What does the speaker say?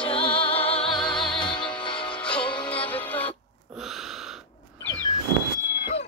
Coal never.